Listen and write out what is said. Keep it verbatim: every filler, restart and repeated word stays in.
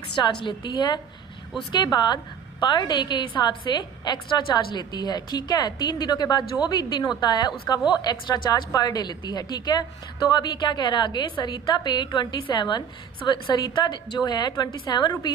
Charge लेती है, उसके बाद पर डे के हिसाब से एक्स्ट्रा चार्ज लेती है, ठीक है। तीन दिनों के बाद जो भी दिन होता है उसका वो extra charge per day लेती है, ठीक है। तो अब ये क्या कह रहा है आगे, सरिता पे ट्वेंटी सेवन, सरिता जो है twenty seven rupees.